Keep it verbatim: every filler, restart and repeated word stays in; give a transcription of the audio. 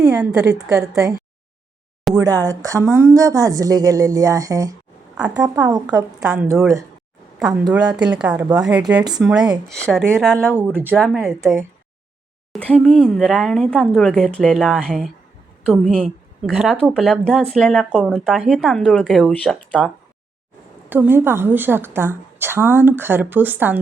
नियंत्रित करते. मूग डाळ खमंग भाजली गेलेली आहे. आता पाव कप तांदूळ. तांदूळातील कार्बोहायड्रेट्समुळे शरीराला ऊर्जा मिळते. इथे मी इंद्रायणी तांदूळ घेतलेला आहे. तुम्ही घरात उपलब्ध असलेला कोणताही तांदूळ घेऊ शकता. तुम्ही पाहू शकता, छान खरपूस तांदूळ.